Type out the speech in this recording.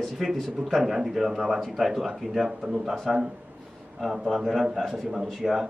Spesifik disebutkan kan di dalam Nawacita itu agenda penuntasan pelanggaran hak asasi manusia.